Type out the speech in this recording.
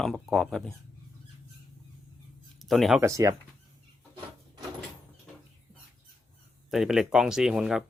เอาประกอบครับนี่ ตัวนี้เขาก็เสียบ ตัวนี้เป็นเหล็กกล้องสี่หุ่นครับ